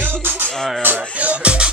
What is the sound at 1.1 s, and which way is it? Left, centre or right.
Music, right.